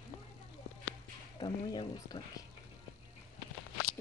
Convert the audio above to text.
Está muy a gusto aquí.